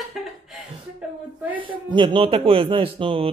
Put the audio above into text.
Вот, поэтому. Нет, ну такое, знаешь, ну.